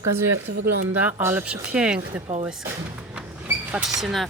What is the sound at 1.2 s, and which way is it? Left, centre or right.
Speech, right.